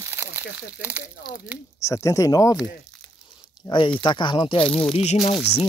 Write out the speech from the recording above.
Acho que é 79, hein? 79? É. Aí, tá com a lanterninha originalzinha.